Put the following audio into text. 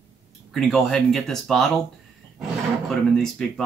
We're going to go ahead and get this bottled. Put them in these big